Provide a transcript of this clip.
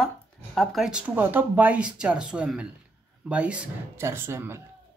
आपका H2 का होता है 22,400 ml, 22,400 ml।